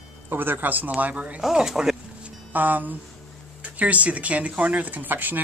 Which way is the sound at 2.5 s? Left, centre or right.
Right.